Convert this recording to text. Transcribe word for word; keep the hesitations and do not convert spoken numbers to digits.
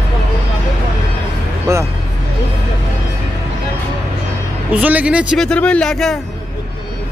Mana. Uzunligi necha metr bo'ldi, aka?